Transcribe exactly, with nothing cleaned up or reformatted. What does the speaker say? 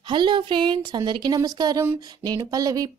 Hello friends, అందరికీ నమస్కారం. నేను పల్లవి.